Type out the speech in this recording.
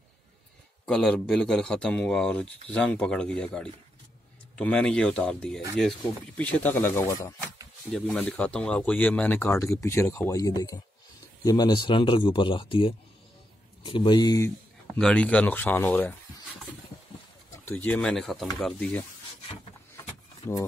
Colour बिल्कुल ख़त्म हुआ और जंग पकड़ गया गाड़ी, तो मैंने ये उतार दिया है। ये इसको पीछे तक लगा हुआ था, ये अभी मैं दिखाता हूँ आपको। ये मैंने काट के पीछे रखा हुआ है, ये देखें, ये मैंने सिलेंडर के ऊपर रख दिया कि भाई गाड़ी का नुकसान हो रहा है, तो ये मैंने ख़त्म कर दी है। तो।